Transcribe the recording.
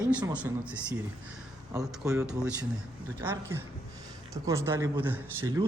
Іншу машину, це сірі, але такої от величини йдуть арки. Також далі буде ще люстра.